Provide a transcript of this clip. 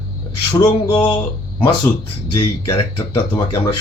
সুরঙ্গ মাসুদ যেই ক্যারেক্টারটা তোমাকে আমরা